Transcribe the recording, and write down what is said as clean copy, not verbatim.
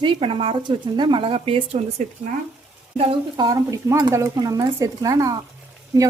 இப்போ நம்ம அரைச்சி வச்சுருந்த மிளகா பேஸ்ட் வந்து சேர்த்துக்கலாம். எந்த அளவுக்கு காரம் பிடிக்குமோ அந்த அளவுக்கு நம்ம சேர்த்துக்கலாம். நான் இங்கே.